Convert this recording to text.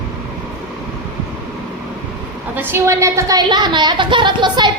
आता शिवण्या तर काय लहान आहे, आता घरातलं स्वयंपाक.